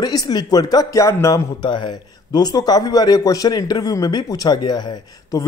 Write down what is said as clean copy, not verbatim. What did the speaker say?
इस लिक्विड का क्या नाम होता है? दोस्तों काफी बार ये क्वेश्चन इंटरव्यू में भी पूछा गया है। तो।